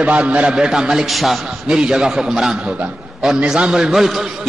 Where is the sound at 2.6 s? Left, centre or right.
Right; by 4.2 s centre.